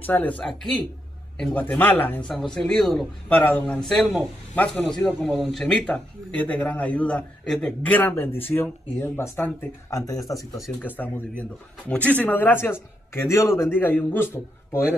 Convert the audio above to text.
Quetzales aquí en Guatemala, en San José el Ídolo, para don Anselmo, más conocido como don Chemita, es de gran ayuda, es de gran bendición y es bastante ante esta situación que estamos viviendo. Muchísimas gracias, que Dios los bendiga y un gusto poder.